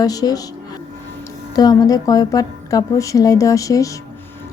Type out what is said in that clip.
শেষ। তো আমাদের কয় পাট কাপড় সেলাই দেওয়া শেষ।